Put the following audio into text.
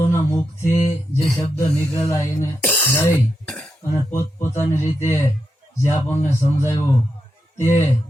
મુખથી જે શબ્દ નીકળેલા એને લઈ અને પોતપોતાની રીતે જે આપણને સમજાવ્યું તે.